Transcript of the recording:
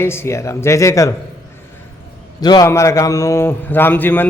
સિયારામ, જય જય કરો. જો અમારા ગામનું રામજી મંદિર.